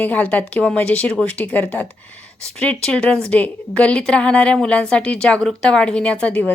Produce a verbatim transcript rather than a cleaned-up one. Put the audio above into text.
घालतात किंवा मजेशीर गोष्टी करतात. Street children's day, गल्लीत राहणाऱ्या मुलांसाठी जागरूकता वाढविण्याचा दिवस.